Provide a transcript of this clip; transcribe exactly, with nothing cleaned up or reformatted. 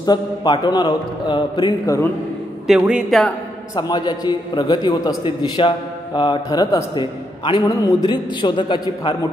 पुस्तक पाठवणार आहोत प्रिंट करून, तेवढी त्या समाजाची प्रगती होत असते, दिशा ठरत असते. आणि म्हणून मुद्रित शोधकाची फार मोठी.